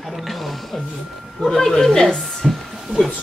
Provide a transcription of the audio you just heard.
I don't know. Oh my goodness.